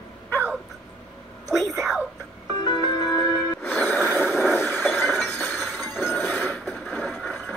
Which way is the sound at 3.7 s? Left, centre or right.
Centre.